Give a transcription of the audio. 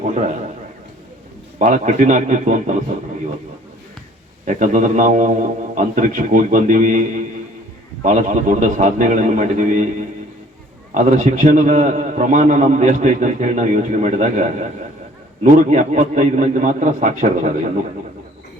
ಮಾಡ್ಕೊಂಡ್ರೆ ಬಹಳ ಕಠಿಣ ಆಗ್ತಿತ್ತು ಅಂತ ಅನಿಸುತ್ತೆ ನಮ್ಗೆ ಇವತ್ತು. ಯಾಕಂತಂದ್ರೆ ನಾವು ಅಂತರಿಕ್ಷಕ್ಕೆ ಹೋಗಿ ಬಂದೀವಿ, ಬಹಳಷ್ಟು ದೊಡ್ಡ ಸಾಧನೆಗಳನ್ನು ಮಾಡಿದೀವಿ. ಅದರ ಶಿಕ್ಷಣದ ಪ್ರಮಾಣ ನಮ್ದು ಎಷ್ಟೈತೆ ಅಂತ ಹೇಳಿ ನಾವು ಯೋಚನೆ ಮಾಡಿದಾಗ 100ಕ್ಕೆ 75 ಮಂದಿ ಮಾತ್ರ ಸಾಕ್ಷರದಾರೆ ಇನ್ನು.